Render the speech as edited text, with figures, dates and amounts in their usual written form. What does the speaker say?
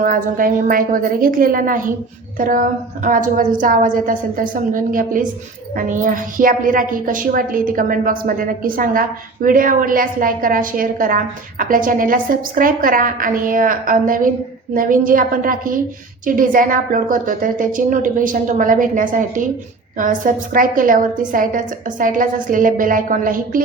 अजून काही मी माईक वगैरे घेतलेला नाही, तर आजूबाजूचा आवाज येत असेल तर समजून घ्या प्लीज. आणि ही आपली राखी कशी वाटली ती कमेंट बॉक्समध्ये नक्की सांगा. व्हिडिओ आवडल्यास लाईक करा, शेअर करा, आपल्या चॅनेलला सबस्क्राईब करा आणि नवीन नवीन जे आपण राखीची डिझाईन अपलोड करतो तर त्याची नोटिफिकेशन तुम्हाला भेटण्यासाठी सबस्क्राईब केल्यावरती साईडलाच असलेल्या बेल आयकॉनलाही क्लिक.